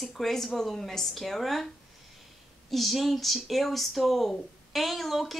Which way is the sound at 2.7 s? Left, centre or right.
Centre.